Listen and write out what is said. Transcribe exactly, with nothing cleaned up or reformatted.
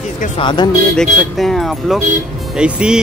चीज़ के साधन नहीं है, देख सकते हैं आप लोग। ऐसी।